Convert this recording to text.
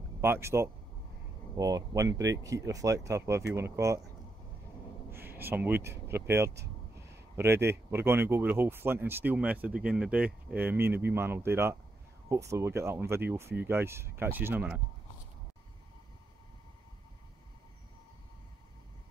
Backstop or windbreak, heat reflector, whatever you want to call it. Some wood prepared, ready. We're going to go with the whole flint and steel method again today. Me and the wee man will do that. Hopefully we'll get that on video for you guys. Catch you in a minute.